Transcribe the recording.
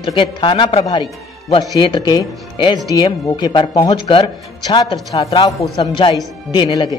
के थाना प्रभारी व क्षेत्र के एसडीएम मौके पर पहुंचकर छात्र छात्राओं को समझाइश देने लगे।